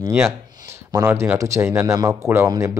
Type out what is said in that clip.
4, mwana wadde nga tukyalina Namakula wamu ne.